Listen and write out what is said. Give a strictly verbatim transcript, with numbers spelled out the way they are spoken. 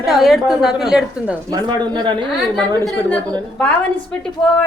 ఏడుతుందా పిల్ల ఏడుతుందా? మనవాడు ఉన్నాడని మనవాడిని పెట్టుకుపోతున్నాను. బావనిసి పెట్టి పోవ.